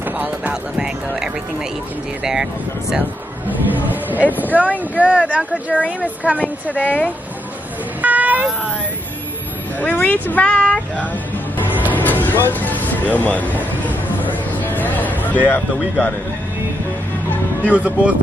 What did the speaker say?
All about Lubango, everything that you can do there. So it's going good. Uncle Jareem is coming today. Hi. Hi. We reached back. Yeah. Yeah, man. Day after we got in. He was supposed to